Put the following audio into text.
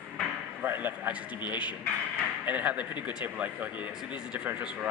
Right and left axis deviation, and it had like pretty good table, like, okay, so these are differentials for